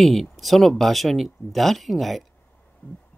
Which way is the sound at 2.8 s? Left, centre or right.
Left.